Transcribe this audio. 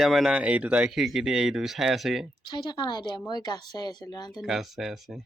মাইনা এইটো তাই খিৰিকী দি এইটো চাই আছে। চাই থকা নাই দে, মই গাছ চাই আছিলো। গাছ চাই আছে।